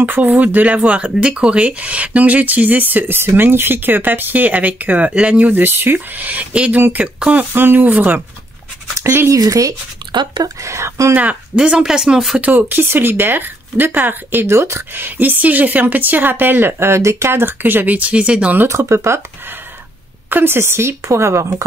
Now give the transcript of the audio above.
Pour vous de l'avoir décoré. Donc j'ai utilisé ce magnifique papier avec l'agneau dessus. Et donc quand on ouvre les livrets, hop, on a des emplacements photos qui se libèrent de part et d'autre. Ici, j'ai fait un petit rappel des cadres que j'avais utilisés dans notre pop-up, comme ceci, pour avoir encore